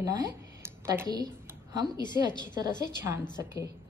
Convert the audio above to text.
है ताकि हम इसे अच्छी तरह से छान सके।